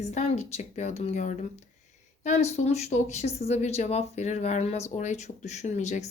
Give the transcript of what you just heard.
Sizden gidecek bir adım gördüm. Yani sonuçta o kişi size bir cevap verir vermez orayı çok düşünmeyeceksiniz.